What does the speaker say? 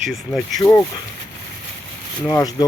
Чесночок наш.